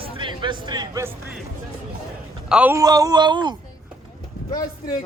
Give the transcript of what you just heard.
Bez trik, bez trik. Au, au, au! Bez trik.